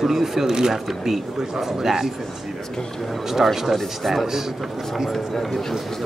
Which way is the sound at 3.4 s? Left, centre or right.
Centre.